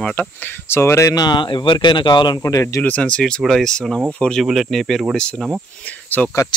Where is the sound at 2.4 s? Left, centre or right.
Left.